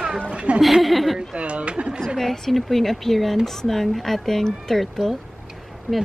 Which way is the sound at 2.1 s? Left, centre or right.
Centre.